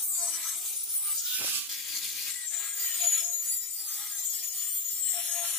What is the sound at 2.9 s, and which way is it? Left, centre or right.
Music, centre.